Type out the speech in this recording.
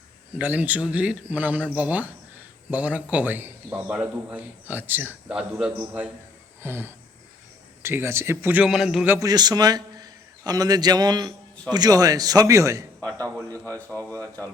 ডালিম চৌধুরীর মানে আপনার বাবা, বাবারা ক ভাই? বাবারা দু ভাই। আচ্ছা। দাদুরা দু ভাই। হুম, ঠিক আছে। এই পুজো মানে দুর্গা পুজোর সময় আপনাদের যেমন পুজো হয় সবই হয়? পাটা বলি হয়, সব হয়, চাল।